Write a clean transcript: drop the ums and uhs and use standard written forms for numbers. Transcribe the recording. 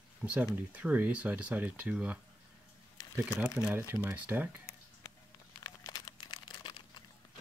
from 73, so I decided to pick it up and add it to my stack.